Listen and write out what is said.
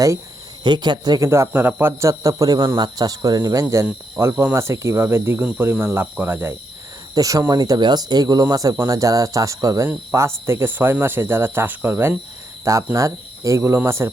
এই ক্ষেত্রে কিন্তু আপনারা পর্যাপ্ত পরিমাণ মাছ চাষ করে নেবেন, যেন অল্প মাছে কিভাবে দ্বিগুণ পরিমাণ লাভ করা যায়। তো সম্মানিত ভিউয়ার্স, এইগুলো মাছের পোনা যারা চাষ করবেন 5 থেকে 6 মাসে যারা চাষ করবেন, তা আপনার এইগুলো মাছের।